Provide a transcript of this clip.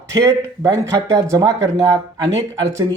थेट बँक खात्यात जमा करण्यात अनेक अडचणी.